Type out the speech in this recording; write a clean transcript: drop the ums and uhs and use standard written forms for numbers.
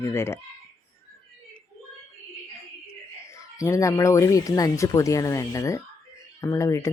തരാം. അങ്ങനെ നമ്മൾ ഒരു വീട്ടിൽ നിന്ന് 5 പൊതിയാണ് വേണ്ടത്. നമ്മളെ വീട്ടിൽ.